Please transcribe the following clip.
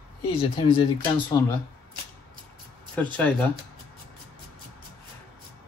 İyice temizledikten sonra fırçayla.